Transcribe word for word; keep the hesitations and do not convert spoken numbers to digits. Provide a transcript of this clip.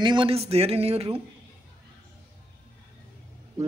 Anyone is there in your room?